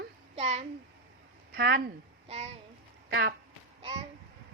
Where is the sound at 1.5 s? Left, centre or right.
Right.